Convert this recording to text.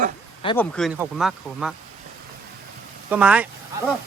ให้ผมคืนขอบคุณมากขอบคุณมาก ต้นไม้